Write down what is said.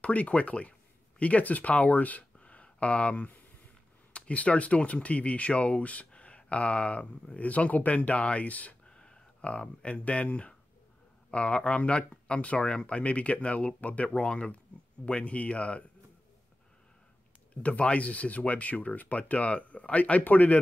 Pretty quickly. He gets his powers. He starts doing some TV shows. His Uncle Ben dies. And then I'm sorry, I may be getting that a bit wrong of when he devises his web shooters. But I put it at